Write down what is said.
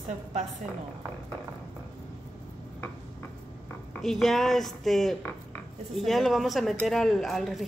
Se pase, no. Y ya lo vamos a meter al refrigerador.